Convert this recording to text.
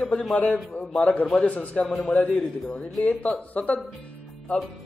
કે પછી મારે મારા ઘરમાં જે સંસ્કાર મને મળ્યા છે એ રીતે કરવાનું. એટલે એ સતત.